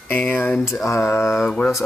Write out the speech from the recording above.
And what else?